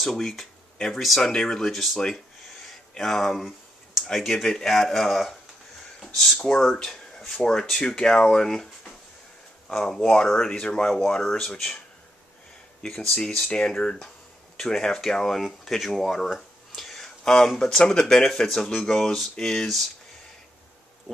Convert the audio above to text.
A week, every Sunday religiously. I give it at a squirt for a 2-gallon water. These are my waters, which you can see standard 2.5 gallon pigeon waterer. But some of the benefits of Lugol's is